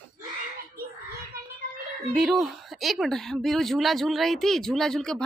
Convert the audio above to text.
बीरू एक मिनट, बीरू झूला झूल रही थी, झूला झूल के।